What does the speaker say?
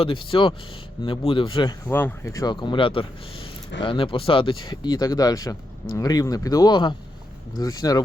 Все, не буде вже вам, якщо акумулятор не посадить і так далі. Рівна підлога, зручне.